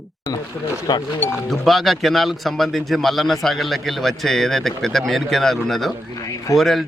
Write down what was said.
దుబ్బాక కెనాల్కు సంబంధించి మల్లన్న సాగర్లోకి వెళ్ళి వచ్చే ఏదైతే పెద్ద మెయిన్ కెనాల్ ఉన్నదో 4L.